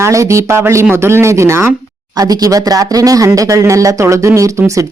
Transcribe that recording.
ನಾಳೆ ದೀಪಾವಳಿ ಮೊದಲನೇ ದಿನ. ಅದಕ್ಕೆ ಇವತ್ತು ರಾತ್ರಿನೇ ಹಂಡೆಗಳನ್ನೆಲ್ಲ ತೊಳೆದು ನೀರು ತುಂಬಿಸಿಡ್ತೀನಿ.